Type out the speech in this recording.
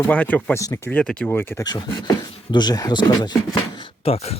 У багатьох пасічників є такі вулики, так що дуже розказати. Так.